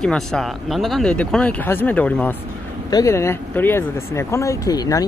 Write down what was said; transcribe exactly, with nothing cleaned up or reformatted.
来ました。なんだかんだ言ってこの駅初めて降ります。というわけでね、とりあえずですね、この駅何